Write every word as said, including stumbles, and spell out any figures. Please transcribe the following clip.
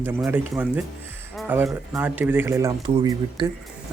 இந்த மேடைக்கு வந்து அவர் நாற்று விதைகள் எல்லாம் தூவி விட்டு.